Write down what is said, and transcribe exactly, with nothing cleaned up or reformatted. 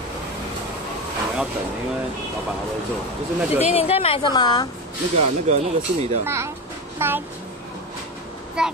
我们要等，因为老板还在做，就是那个。弟弟，你在买什么？那个、那个、那个是你的。买买。